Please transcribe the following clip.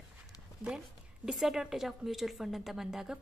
Then disadvantage of mutual fund ಅಂತ ಬಂದಾಗ.